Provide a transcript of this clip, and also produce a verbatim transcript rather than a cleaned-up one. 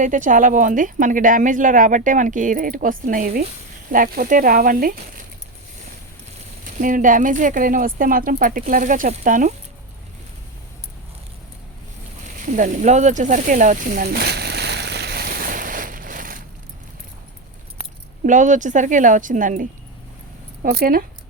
అయితే చాలా బాగుంది. మనకి డ్యామేజ్లో రాబట్టే మనకి ఈ రేటుకి వస్తున్నాయి ఇవి, లేకపోతే రావండి. నేను డ్యామేజ్ ఎక్కడైనా వస్తే మాత్రం పర్టికులర్గా చెప్తాను. ఇదండి బ్లౌజ్ వచ్చేసరికి ఇలా వచ్చిందండి. బ్లౌజ్ వచ్చేసరికి ఇలా వచ్చిందండి. ఓకేనా?